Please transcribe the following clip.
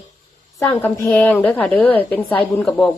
สร้างกำแพงเด้อค่ะเด้อเป็นสายบุญกระบอก